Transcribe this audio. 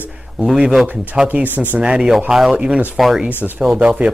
Louisville, Kentucky, Cincinnati, Ohio, even as far east as Philadelphia,